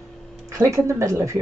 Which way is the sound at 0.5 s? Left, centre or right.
Right.